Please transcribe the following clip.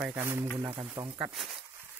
Kami menggunakan tongkat.